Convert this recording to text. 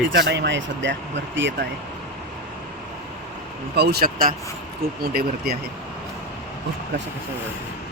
Time आहे सध्या, भरती येत आहे. तुम्ही पाहू शकता, खूप मोठी भरती आहे. खूप कसं कसं.